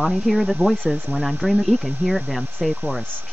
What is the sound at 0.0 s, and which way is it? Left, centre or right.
Speech, centre.